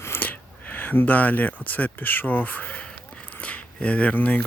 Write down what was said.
Далі оце пішов явірний.